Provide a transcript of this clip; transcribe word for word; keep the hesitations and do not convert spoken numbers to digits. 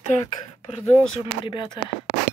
Так, продолжим, ребята.